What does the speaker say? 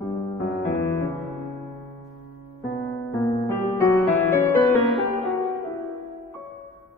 (no speech)